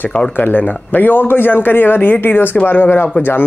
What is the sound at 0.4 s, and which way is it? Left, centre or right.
A man's voice, left.